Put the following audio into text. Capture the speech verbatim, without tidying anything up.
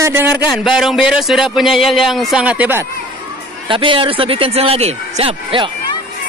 Dengarkan, Barung Biru sudah punya yel yang sangat hebat. Tapi harus lebih kencang lagi. Siap, yuk.